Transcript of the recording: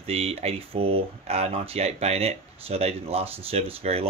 The 84-98 bayonet, so they didn't last in service very long.